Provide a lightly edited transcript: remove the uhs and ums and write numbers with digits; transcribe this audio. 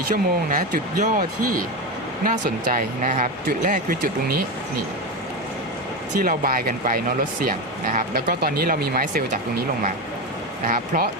ชั่วโมงนะ จุดย่อที่ น่าสนใจนะครับ จุดแรกคือจุดตรงนี้นี่ ที่เรา buy กันไปเนาะลดเสี่ยงนะครับ แล้วก็ตอนนี้เรามีไม้ sell จากตรงนี้ลงมานะครับ เพราะ